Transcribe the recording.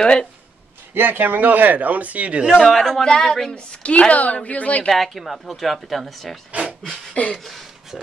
It? Yeah, Cameron, go ahead. I want to see you do this. No, I don't want him to bring mosquito. I don't want him to bring the vacuum up. He'll drop it down the stairs.